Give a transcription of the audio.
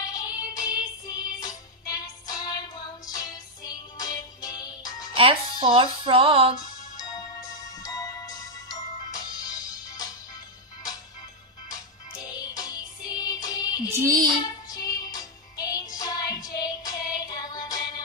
ABCs. Next time, won't you sing with me? F for frog. A, B, C, D, E, G. F, G, H, I, J, K, L, M, N,